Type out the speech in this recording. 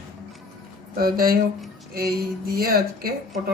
তো যাই হোক, এই দিয়ে আজকে পটল।